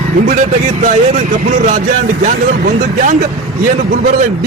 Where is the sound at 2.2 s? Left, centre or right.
Right.